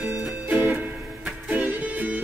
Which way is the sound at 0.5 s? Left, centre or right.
Right.